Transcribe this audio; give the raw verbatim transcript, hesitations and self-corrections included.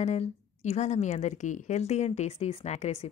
Channel. ఇవాళ మీ అందరికీ healthy and tasty snack recipe.